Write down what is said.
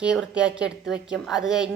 വൃത്തിയാക്കി എടുത്ത് വെക്കും. അത് കഴിഞ്ഞ്.